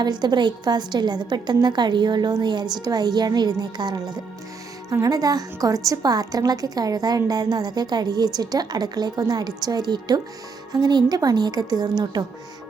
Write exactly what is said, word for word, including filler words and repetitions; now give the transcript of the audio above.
രാവിലത്തെ ബ്രേക്ക്ഫാസ്റ്റ് അല്ലേ, അത് പെട്ടെന്ന് കഴിയുമല്ലോ എന്ന് വിചാരിച്ചിട്ട് വൈകിയാണ് എഴുന്നേൽക്കാറുള്ളത്. അങ്ങനെ ഇതാ കുറച്ച് പാത്രങ്ങളൊക്കെ കഴുകാനുണ്ടായിരുന്നു. അതൊക്കെ കഴുകി വെച്ചിട്ട് അടുക്കളയൊക്കെ ഒന്ന് അടിച്ചു വാരിയിട്ടു. അങ്ങനെ എന്റെ പണിയൊക്കെ തീർന്നു കേട്ടോ.